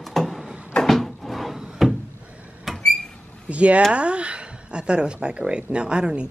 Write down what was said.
Yeah, I thought it was microwave. No, I don't need